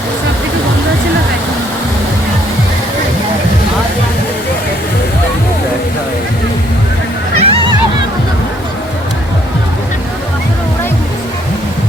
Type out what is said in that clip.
সব কিছু বন্ধ আছে না তাই। আসলে ওরাই।